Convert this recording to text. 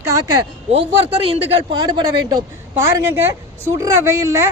காக்க ஒவ்வொருத்தரும் இந்துக்கள் பாடுபட வேண்டும். பாருங்க, சுடுற வெயில்ல.